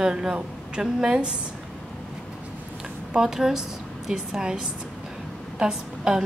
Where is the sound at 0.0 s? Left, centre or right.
Centre.